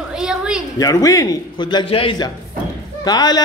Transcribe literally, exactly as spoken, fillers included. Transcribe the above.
يرويني. يرويني، خد لك جائزة. تعال.